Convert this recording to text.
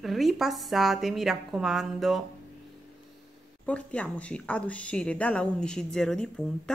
Ripassate, mi raccomando. Portiamoci ad uscire dalla 11-0 di punta.